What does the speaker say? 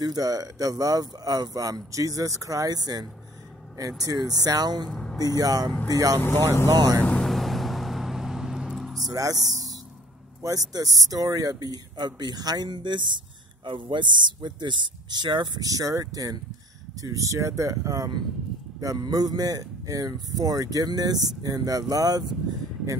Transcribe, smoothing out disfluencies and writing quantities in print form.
Through the love of Jesus Christ and to sound the alarm. So that's what's the story of behind this, of what's with this sheriff shirt, and to share the movement and forgiveness and the love and.